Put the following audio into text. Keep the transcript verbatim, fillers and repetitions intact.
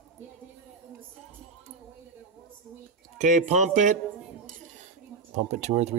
Okay, pump it. Pump it two or three.